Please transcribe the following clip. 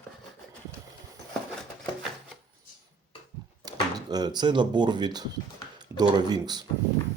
Це набор від Dora Wings.